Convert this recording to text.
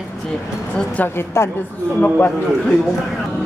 했지. 저기 딴 데서 술 먹고 와서.